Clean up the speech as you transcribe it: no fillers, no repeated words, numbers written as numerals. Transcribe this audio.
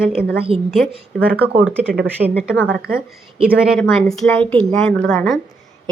എന്നുള്ള ഹിൻറ്റ് ഇവർക്ക് കൊടുത്തിട്ടുണ്ട്. പക്ഷേ എന്നിട്ടും അവർക്ക് ഇതുവരെ അത് മനസ്സിലായിട്ടില്ല എന്നുള്ളതാണ്.